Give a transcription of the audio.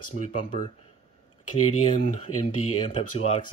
Smooth bumper. Canadian, MD, and Pepsi blocks.